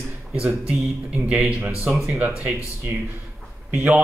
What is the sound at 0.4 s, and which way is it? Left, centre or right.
Speech, centre.